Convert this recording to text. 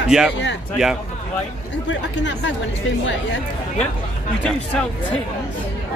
Yeah. Yeah. And put it back in that bag when it's been wet, yeah? Yeah. We do sell tins.